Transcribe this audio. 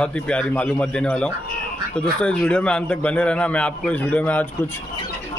बहुत ही प्यारी मालूमात देने वाला हूँ। तो दोस्तों इस वीडियो में अंत तक बने रहना। मैं आपको इस वीडियो में आज कुछ